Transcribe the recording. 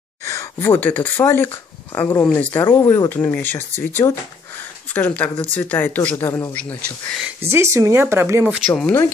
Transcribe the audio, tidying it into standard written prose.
Вот этот фалик, огромный, здоровый. Вот он у меня сейчас цветет. Скажем так, доцветает, тоже давно уже начал. Здесь у меня проблема в чем? Многие